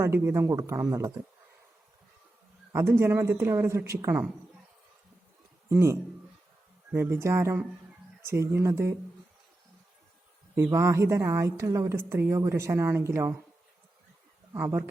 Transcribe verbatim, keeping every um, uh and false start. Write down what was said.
അടി വീതം കൊടുക്കണം എന്നുള്ളത്. അതും ജനമധ്യത്തിൽ അവരെ ശിക്ഷിക്കണം. ഇനി വ്യഭിചാരം ചെയ്യുന്നത് വിവാഹിതരായിട്ടുള്ള ഒരു സ്ത്രീയോ പുരുഷനാണെങ്കിലോ, അവർക്ക്.